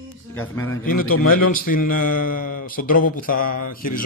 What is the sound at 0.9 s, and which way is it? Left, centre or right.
A man's voice, left.